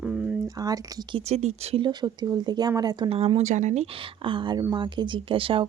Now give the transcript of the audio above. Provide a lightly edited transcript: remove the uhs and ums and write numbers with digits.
আর কী কী যে দিচ্ছিলো সত্যি বলতে কি আমার এত নামও জানা নেই, আর মাকে জিজ্ঞাসাও।